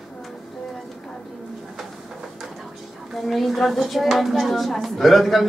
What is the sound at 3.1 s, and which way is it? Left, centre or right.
A woman's voice, centre.